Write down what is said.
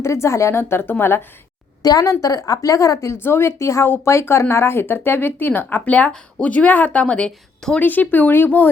झाल्यानंतर तुम्हाला त्यानंतर आपल्या घरातील जो व्यक्ती हा उपाय करणार आहे तर त्या व्यक्तीनं आपल्या उजव्या हातामध्ये थोडीशी पिवळी मोहरी.